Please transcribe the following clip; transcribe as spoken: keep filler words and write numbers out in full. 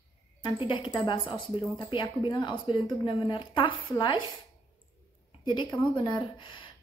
Nanti dah kita bahas Ausbildung, tapi aku bilang Ausbildung itu benar-benar tough life. Jadi kamu benar.